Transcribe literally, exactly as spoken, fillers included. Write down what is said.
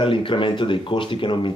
L'incremento dei costi che non mi